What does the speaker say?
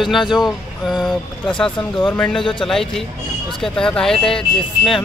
योजना जो प्रशासन गवर्नमेंट ने जो चलाई थी उसके तहत आए थे, जिसमें।